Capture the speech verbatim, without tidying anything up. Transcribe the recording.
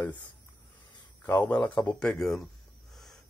Calma, ela acabou pegando.